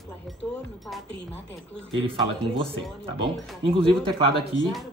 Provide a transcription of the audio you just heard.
Ele fala com você, tá bom? Inclusive o teclado aqui.